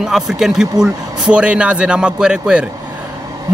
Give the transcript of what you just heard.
African people, foreigners and amakwerekwere.